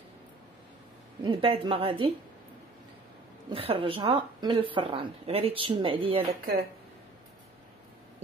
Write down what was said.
من بعد ما غادي نخرجها من الفران، غير يتشمع ليا داك.